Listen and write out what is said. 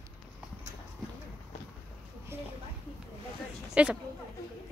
It's a.